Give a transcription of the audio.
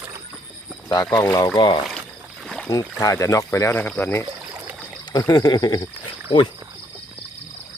ตากล้องเราก็ ถ้าจะน็อกไปแล้วนะครับตอนนี้ อุ้ย